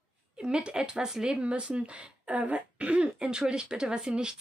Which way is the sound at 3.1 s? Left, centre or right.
Right.